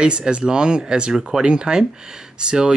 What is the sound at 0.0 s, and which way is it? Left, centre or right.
Speech, right.